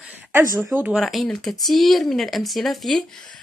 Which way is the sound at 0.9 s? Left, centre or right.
Centre.